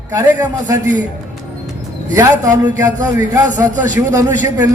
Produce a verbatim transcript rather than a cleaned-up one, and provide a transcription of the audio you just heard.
कार्यक्रमासाठी या तालुक्याचा विकासाचा शिवधनुष्य पेलण्यासाठी.